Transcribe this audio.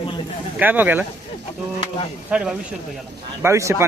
काय भाव गेला? तो 2250 रुपये गेला. 2200.